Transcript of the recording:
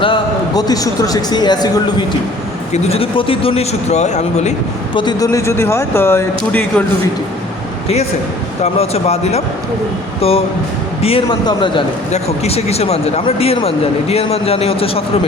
আমরা গতির সূত্র শিখছি S equal to ভিটি, কিন্তু যদি প্রতিধ্বনির সূত্র হয়, আমি বলি প্রতিধ্বনি যদি হয় তো 2d equal to VT, ঠিক আছে? তো আমরা হচ্ছে বা দিলাম। তো ডি এর মান তো আমরা জানি, দেখো কিসে কিসে মান জানি আমরা, ডি এর মান জানি, ডি এর মান জানি হচ্ছে 17।